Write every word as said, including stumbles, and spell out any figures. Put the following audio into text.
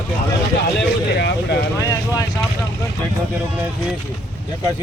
અઠ્યોતેર, ઓગણએંસી, એંસી, એકાસી.